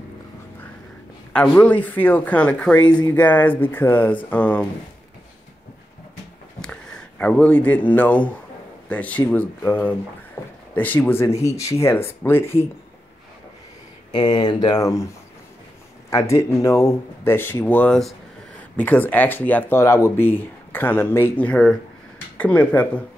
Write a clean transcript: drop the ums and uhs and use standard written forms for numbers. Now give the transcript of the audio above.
I really feel kind of crazy, you guys, because I really didn't know that she was in heat. She had a split heat, and I didn't know that she was, because actually I thought I would be kind of mating her. Come here, Peppa.